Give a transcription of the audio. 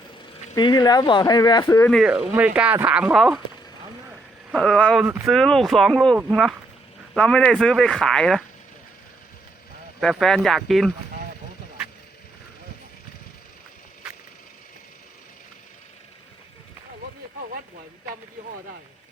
ปีที่แล้วบอกให้แวะซื้อนี่ไม่กล้าถามเขา เราซื้อลูกสองลูกเนาะ เราไม่ได้ซื้อไปขายนะ แต่แฟนอยากกิน รถนี่เข้าวัดบ่อยผมจำยี่ห้อได้